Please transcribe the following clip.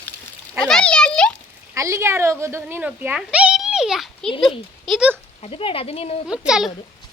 ಅಲ್ವಾ? ಅಲ್ಲಿ ಅಲ್ಲಿ. ಅಲ್ಲಿಗೆ ಯಾರು ಹೋಗೋದು? ನೀನು ಹೋಗ್ತೀಯಾ? ಇಲ್ಲಿಯಾ? ಇದು. ಎಲ್ಲಿ? ಇದು. ಅದು ಬೇಡ, ಅದು ನೀನು ಮುಚ್ಚಲು. ತುಪ್ಪಿರ್ಬೋದು.